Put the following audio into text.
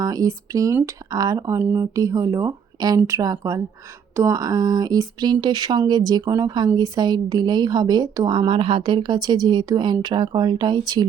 Sprint আর অন্যটি হলো Antracol. তো স্প্রিন্টের সঙ্গে যে কোনো ফাঙ্গিসাইড দিলেই হবে। তো আমার হাতের কাছে যেহেতু অ্যান্ট্রাকলটাই ছিল।